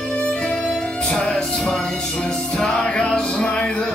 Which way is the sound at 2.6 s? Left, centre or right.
Left.